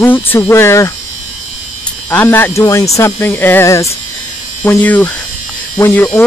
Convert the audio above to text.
Route to where I'm not doing something as when you're